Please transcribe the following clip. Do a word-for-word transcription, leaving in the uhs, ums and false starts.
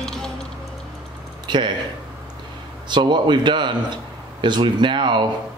Okay, so what we've done is we've now